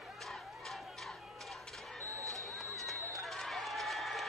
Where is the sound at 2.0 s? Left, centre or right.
Right.